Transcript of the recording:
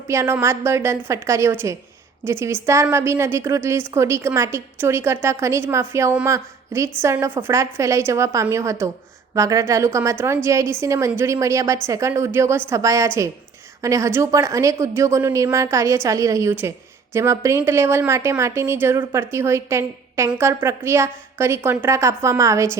રૂપિયાનો માતબર દંડ ફટકાર્યો છે. જેથી વિસ્તારમાં બિનઅધિકૃત લીઝ ખોદી માટી ચોરી કરતા ખનીજ માફિયાઓમાં રીતસરનો ફફડાટ ફેલાઈ જવા પામ્યો હતો. વાગરા તાલુકામાં 3 જીઆઈડીસીને મંજૂરી મળ્યા બાદ સેકન્ડ ઉદ્યોગો સ્થપાયા છે અને હજુ પણ અનેક ઉદ્યોગોનું નિર્માણ કાર્ય ચાલી રહ્યું છે, જેમાં પ્રિન્ટ લેવલ માટે માટીની જરૂર પડતી હોય ટેન્કર પ્રક્રિયા કરી કોન્ટ્રાક્ટ આપવામાં આવે છે.